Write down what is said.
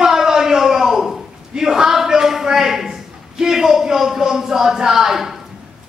Are on your own. You have no friends. Give up your guns or die.